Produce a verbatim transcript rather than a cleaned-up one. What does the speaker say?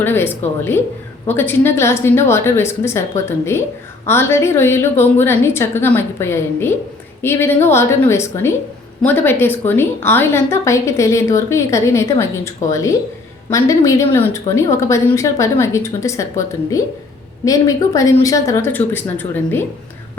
కూడా వేసుకోవాలి. ఒక చిన్న గ్లాస్ నిండా వాటర్ వేసుకుంటే సరిపోతుంది. ఆల్రెడీ రొయ్యలు, గోంగూర అన్నీ చక్కగా మగ్గిపోయాయండి. ఈ విధంగా వాటర్ను వేసుకొని మూత పెట్టేసుకొని ఆయిల్ అంతా పైకి తేలేంత వరకు ఈ కర్రీని అయితే మగ్గించుకోవాలి. మంటని మీడియంలో ఉంచుకొని ఒక పది నిమిషాల పాటు మగ్గించుకుంటే సరిపోతుంది. నేను మీకు పది నిమిషాల తర్వాత చూపిస్తున్నాను చూడండి.